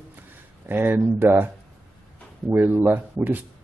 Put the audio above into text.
And we'll just